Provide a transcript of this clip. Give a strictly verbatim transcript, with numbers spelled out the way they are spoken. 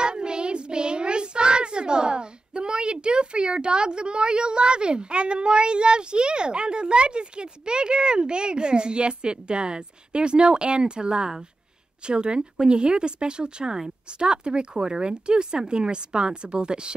Means being responsible. The more you do for your dog, the more you love him. And the more he loves you. And the love just gets bigger and bigger. Yes, it does. There's no end to love. Children, when you hear the special chime, stop the recorder and do something responsible that shows.